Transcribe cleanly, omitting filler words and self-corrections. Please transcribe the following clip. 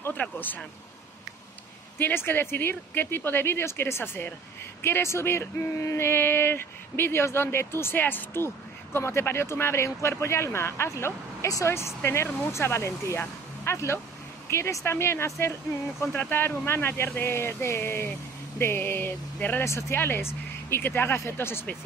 Otra cosa. Tienes que decidir qué tipo de vídeos quieres hacer. ¿Quieres subir vídeos donde tú seas tú, como te parió tu madre en cuerpo y alma? Hazlo. Eso es tener mucha valentía. Hazlo. ¿Quieres también contratar un manager de redes sociales y que te haga efectos especiales?